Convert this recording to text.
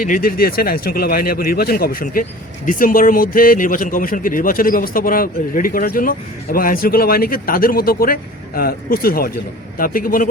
নির্দেশ দিয়েছেন আইনশৃঙ্খলা বাহিনী এবং নির্বাচন কমিশনকে ডিসেম্বরের মধ্যে নির্বাচন কমিশনকে নির্বাচনী ব্যবস্থাপনা রেডি করার জন্য এবং আইনশৃঙ্খলা বাহিনীকে তাদের মতো করে প্রস্তুত হওয়ার জন্য। তা আপনি কি মনে